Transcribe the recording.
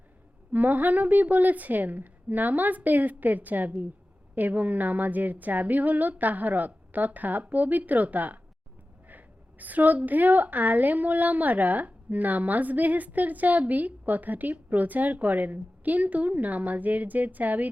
মহানবী বলেছেন, নামাজ বেহেশতের চাবি এবং নামাজের চাবি হলো তাহারত তথা পবিত্রতা। শ্রদ্ধেয় আলেম ওলামারা নামাজ বেহেশতের চাবি কথাটি প্রচার করেন, কিন্তু নামাজের যে চাবি।